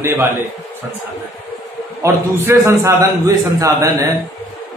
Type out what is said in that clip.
वाले संसाधन हैं। और दूसरे संसाधन वे संसाधन हैं।